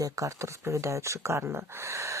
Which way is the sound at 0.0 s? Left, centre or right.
Right.